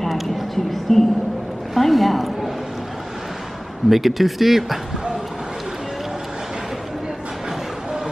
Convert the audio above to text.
Pack is too steep. Find out. Make it too steep.